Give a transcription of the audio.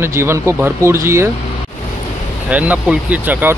जीवन को भरपूर जिए। खैरना पुल की चका।